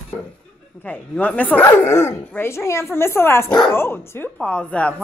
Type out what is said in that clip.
Okay, you want Miss Alaska? Raise your hand for Miss Alaska. Oh, two paws up.